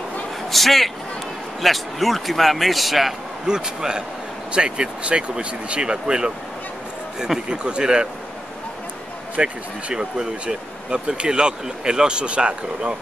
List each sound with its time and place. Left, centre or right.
0.5 s speech: centre
3.4 s speech: centre
9.4 s speech: right